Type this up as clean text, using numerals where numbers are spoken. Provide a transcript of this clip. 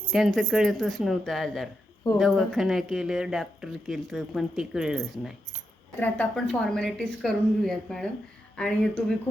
त्यांचं कळतच नव्हतं आजार. हो का? दवाखाना केलं, डॉक्टर केलं, पण ते कळलंच नाही. तर आता आपण फॉर्मॅलिटीज करून घेऊयात मॅडम आणि तुम्ही खूप.